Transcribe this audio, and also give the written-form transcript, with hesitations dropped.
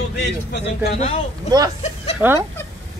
O Denis fazer um canal? Nossa! Hã?